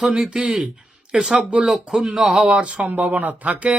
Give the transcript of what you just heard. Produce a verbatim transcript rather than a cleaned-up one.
অর্থনীতি এসবগুলো ক্ষুণ্ণ হওয়ার সম্ভাবনা থাকে।